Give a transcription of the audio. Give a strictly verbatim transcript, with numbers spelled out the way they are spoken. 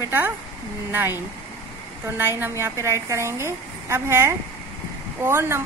बेटा? नाइन। तो नाइन हम यहाँ पे राइट करेंगे। अब है और।